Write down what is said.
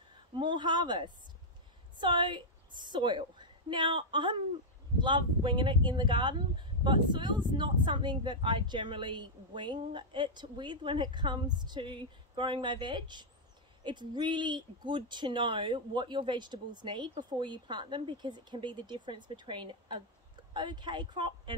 More harvest. So, soil. Now, I love winging it in the garden, but soil's not something that I generally wing it with when it comes to growing my veg. It's really good to know what your vegetables need before you plant them, because it can be the difference between a okay crop and